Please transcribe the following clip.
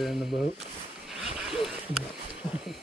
In the boat.